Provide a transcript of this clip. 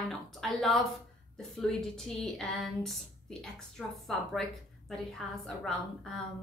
Not? I love the fluidity and the extra fabric that it has around.